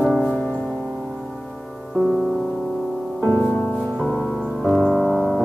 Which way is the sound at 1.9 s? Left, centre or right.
Centre.